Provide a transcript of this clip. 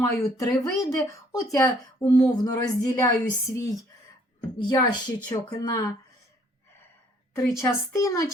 Маю три види. От я умовно розділяю свій ящичок на три частиночки.